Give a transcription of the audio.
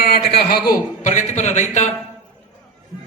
ಕರ್ನಾಟಕ ಹಾಗೂ ಪ್ರಗತಿಪರ ರೈತ.